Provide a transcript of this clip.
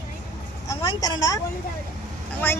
அங்கே வாங்கி தரேன்டா, அங்கே வாங்கி.